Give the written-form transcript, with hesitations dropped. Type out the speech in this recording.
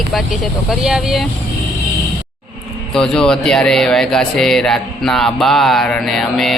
બાકી છે તો કરી આવીએ. તો જો અત્યારે વાગ્યા છે રાતના 12 અને અમે.